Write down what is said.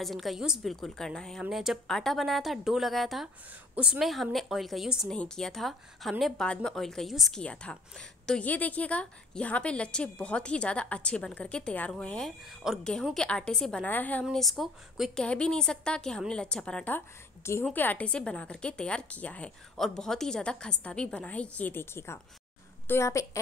का यूज़ बिल्कुल करना है। हमने जब आटा बनाया था, डो लगाया था, उसमें हमने ऑयल का यूज़ नहीं किया था, हमने बाद में ऑयल का यूज़ किया था। तो ये देखिएगा यहाँ पे लच्छे बहुत ही ज़्यादा अच्छे बन करके तैयार हुए हैं और गेहूं के आटे से बनाया है हमने इसको। कोई कह भी नहीं सकता कि हमने लच्छा पराठा गेहूं के आटे से बना करके तैयार किया है और बहुत ही ज़्यादा खस्ता भी बना है, ये देखिएगा। तो यहाँ पे।